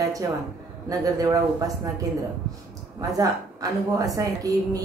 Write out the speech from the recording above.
चव्हाण, नगरदेवळा उपासना केंद्र. माझा अनुभव असा आहे की मी.